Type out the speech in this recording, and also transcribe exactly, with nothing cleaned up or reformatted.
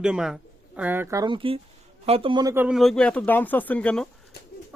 মা। আহ, কারণ কি, হয়তো মনে করবেন রোহিত ভাই এত দাম চাচ্ছেন কেন?